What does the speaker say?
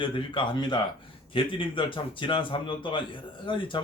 드릴까 합니다. 개띠님들 참 지난 3년 동안 여러 가지 참.